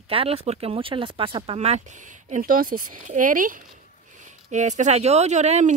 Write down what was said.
Porque muchas las pasa pa' mal. Entonces, Eri, o sea, yo lloré a mi